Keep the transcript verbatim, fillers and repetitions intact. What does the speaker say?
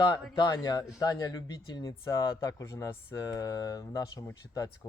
Та, Таня, Таня любительниця також у нас е, в нашому читацькому.